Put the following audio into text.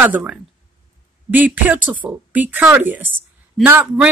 Brethren, be pitiful, be courteous, not